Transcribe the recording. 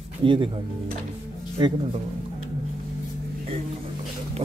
ये दिखाइए, एक मिनट।